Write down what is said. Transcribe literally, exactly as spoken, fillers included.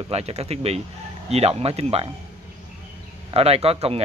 Lại cho các thiết bị di động, máy tính bảng. Ở đây có công nghệ.